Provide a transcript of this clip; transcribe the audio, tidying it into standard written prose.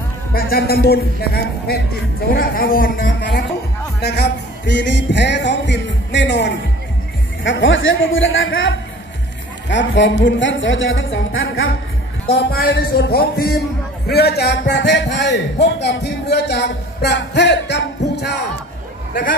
ประจำตำบลนะครับแพทย์จิตสวรถาวรนะมารับนะครับปีนี้แพ้ท้องถิ่นแน่นอน ครับขอเสียงปรบมือดังๆครับ ครับขอบคุณท่านสจทั้งสองท่านครับต่อไปในส่วนของทีมเรือจากประเทศไทยพบกับทีมเรือจากประเทศกัมพูชา นะครับ